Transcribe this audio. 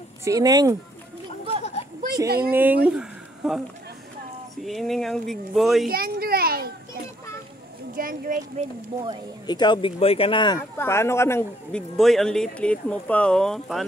Si Ineng. Si Ineng. Si Ineng ang big boy. John Drake. John Drake big boy. Ikaw, big boy ka na. Paano ka ng big boy? Ang liit-liit mo pa, oh. Paano?